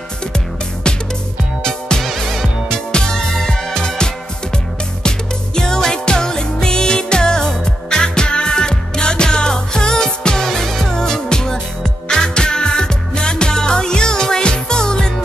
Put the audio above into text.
You ain't fooling me, no. No, no. Who's fooling who? No, no. Oh, you ain't fooling.